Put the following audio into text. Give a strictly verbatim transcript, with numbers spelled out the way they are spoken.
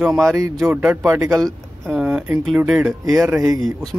जो हमारी जो dirt particle included air रहेगी उसमें।